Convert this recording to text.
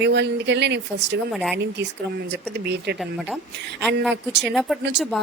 వాళ్ళ ఇంటికి వెళ్ళి నేను ఫస్ట్గా మా డాడీని తీసుకురమ్మని చెప్పి బీట్రూట్ అనమాట. అండ్ నాకు చిన్నప్పటి నుంచి బాగా.